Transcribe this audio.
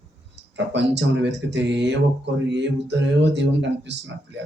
ప్రపంచంలో వెతికితే ఏ ఒక్కరు ఏ ఉద్దరో దేవుని కనిపిస్తున్నట్లు.